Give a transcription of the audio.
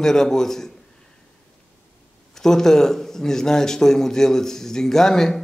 Работе. Кто-то не знает, что ему делать с деньгами.